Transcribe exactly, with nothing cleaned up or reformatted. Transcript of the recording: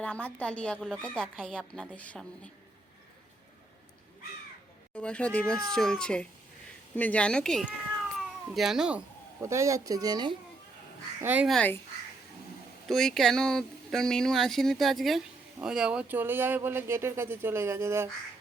আমার ডালিয়াগুলোকে দেখাই আপনাদের সামনে। ভালোবাসা দিবস চলছে, তুমি জানো কি? জানো কোথায় যাচ্ছে জেনে? এই ভাই, তুই কেন তোর মিনু আসেনি তো আজকে? ও যাবো চলে যাবে বলে গেটের কাছে চলে গেছে দেখ।